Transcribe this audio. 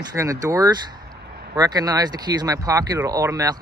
Entry on the doors, recognize the keys in my pocket, it'll automatically